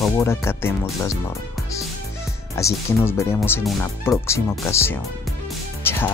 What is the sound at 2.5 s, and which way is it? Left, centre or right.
Speech, centre.